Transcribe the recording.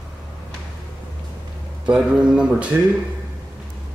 Bedroom number 2.